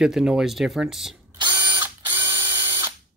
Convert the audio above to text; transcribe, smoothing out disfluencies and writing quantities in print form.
Get the noise difference.